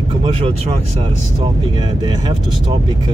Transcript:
Commercial trucks are stopping and they have to stop because